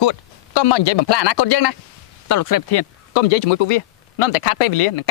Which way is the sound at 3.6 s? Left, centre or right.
Left.